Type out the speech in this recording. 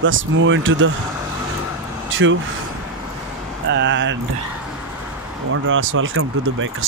Let's move into the tube and Wanderers, welcome to the Baker.